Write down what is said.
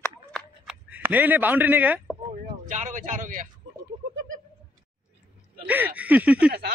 नहीं नहीं, बाउंड्री नहीं गए। चार हो गए, चार हो गया।